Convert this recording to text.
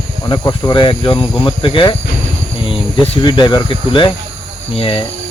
অনেক কষ্ট করে একজন ঘুমের থেকে জেসিবি ড্রাইভারকে তুলে নিয়ে।